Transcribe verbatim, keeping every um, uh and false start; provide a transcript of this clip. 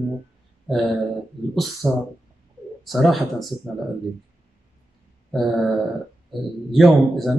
آه القصة صراحة ستنا لأقول لك، آه اليوم إذا.